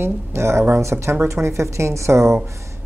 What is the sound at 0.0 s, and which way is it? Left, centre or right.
Speech, right.